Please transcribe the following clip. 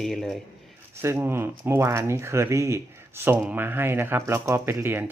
เลย ซึ่งเมื่อวานนี้เคอรี่ส่งมาให้นะครับ แล้วก็เป็นเหรียญ